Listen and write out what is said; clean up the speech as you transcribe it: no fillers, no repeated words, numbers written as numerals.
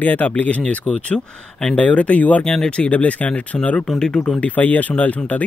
అయితే అప్లికేషన్ చేసుకోవచ్చు. అండ్ ఎవరైతే you're candidates, EWS candidates ఉన్నారో 20 to 25 years ఉండాల్సి ఉంటుంది.